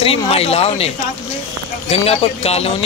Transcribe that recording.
महिलाओं ने गंगापुर कॉलोनी।